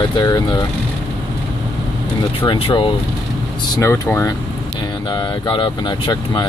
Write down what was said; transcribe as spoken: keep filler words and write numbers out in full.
Right there in the in the torrential snow torrent, and I got up and I checked my